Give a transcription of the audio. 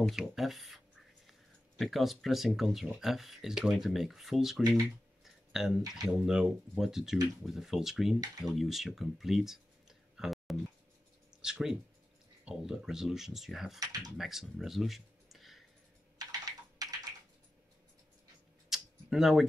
Ctrl F, because pressing Ctrl F is going to make full screen, and he'll know what to do with the full screen. He'll use your complete screen, all the resolutions you have, maximum resolution. Now we